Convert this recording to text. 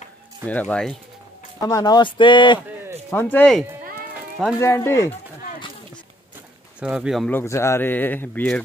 मेरा भाई। आमा नमस्ते, सन्चै सन्चै आंटी। तो अभी हम लोग जा रहे हैं बियर।